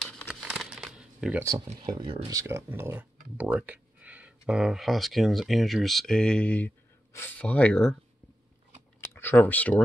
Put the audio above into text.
You've got something heavier. We just got another brick. Hoskins, Andrews, a fire. Trevor Story.